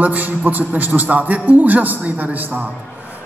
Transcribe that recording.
Lepší pocit, než tu stát. Je úžasný tady stát.